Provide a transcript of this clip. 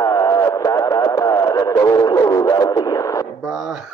Bye, bye, bye. The door closed. I'll see you. Bye.